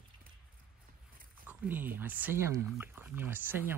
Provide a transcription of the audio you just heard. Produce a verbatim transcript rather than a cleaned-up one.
코니 왔어요. 우리 코니 왔어요.